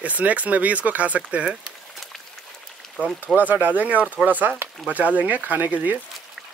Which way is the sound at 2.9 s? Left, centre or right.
Right.